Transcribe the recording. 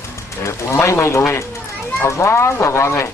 Um mai mai lou e. Avang avang e.